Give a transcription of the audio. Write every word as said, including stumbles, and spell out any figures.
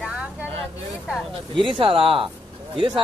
Giri Sarah? Giri sir.